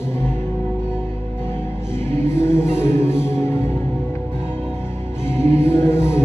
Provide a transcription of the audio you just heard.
Jesus is here. Jesus.